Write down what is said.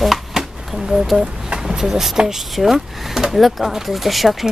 You can go to the stairs too. Look at the destruction.